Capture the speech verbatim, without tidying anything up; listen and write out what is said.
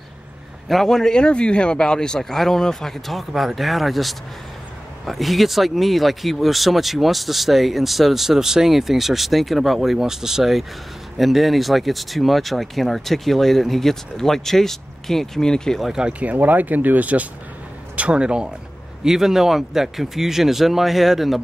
And I wanted to interview him about it. He's like, I don't know if I can talk about it, Dad. I just, he gets like me, like he, there's so much he wants to say. Instead, instead of saying anything, he starts thinking about what he wants to say. And then he's like, it's too much and I can't articulate it. And he gets, like Chase can't communicate like I can. What I can do is just turn it on. Even though I'm, that confusion is in my head and the